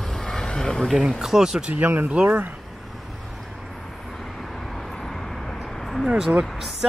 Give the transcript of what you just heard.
But we're getting closer to Yonge and Bloor. And there's a look.